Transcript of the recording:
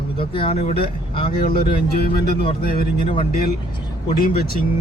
ഇതൊക്കെയാണ് ഇവിടെ ആകെയുള്ളൊരു എൻജോയ്മെന്റ് എന്ന് പറഞ്ഞാൽ ഇവരിങ്ങനെ വണ്ടിയിൽ കൊടിയും വെച്ച്.